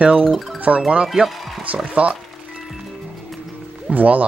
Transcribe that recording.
Hill for a 1-up. Yep, that's what I thought. Voila.